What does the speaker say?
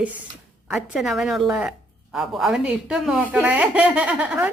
അച്ഛൻ അവനുള്ള അപ്പൊ അവന്റെ ഇഷ്ടം നോക്കണേ.